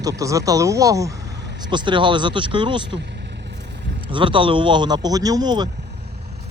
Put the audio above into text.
Тобто звертали увагу, спостерігали за точкою росту, звертали увагу на погодні умови.